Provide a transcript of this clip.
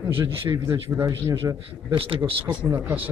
Że dzisiaj widać wyraźnie, że bez tego skoku na kasę.